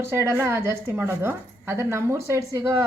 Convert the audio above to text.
ಸೈಡೆಲ್ಲ ಜಾಸ್ತಿ ಮಾಡೋದು. ಆದರೆ ನಮ್ಮೂರು ಸೈಡ್ ಸಿಗೋ.